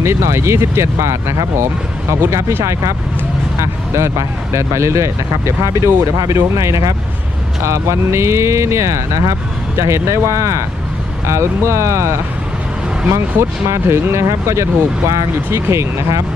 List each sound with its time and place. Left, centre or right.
0.0 s speech: right
3.9 s speech: right
9.8 s speech: right
11.2 s speech: right